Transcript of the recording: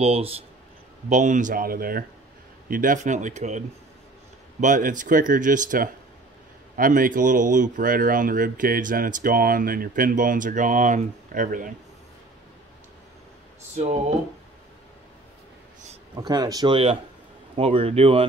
Those bones out of there. You definitely could, but it's quicker just to, I make a little loop right around the rib cage, then it's gone, then your pin bones are gone, everything. So I'll kind of show you what we were doing.